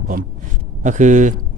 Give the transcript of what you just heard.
ผม ก็คือ